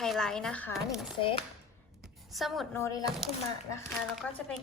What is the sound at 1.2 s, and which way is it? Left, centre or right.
Speech, centre.